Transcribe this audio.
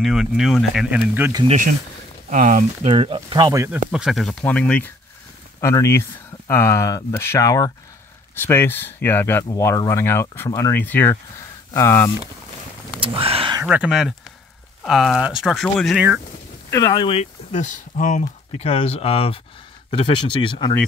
New and in good condition. There probably, it looks like there's a plumbing leak underneath the shower space. Yeah, I've got water running out from underneath here. Recommend structural engineer evaluate this home because of the deficiencies underneath.